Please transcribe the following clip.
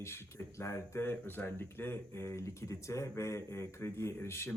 Şirketlerde özellikle likidite ve krediye erişim.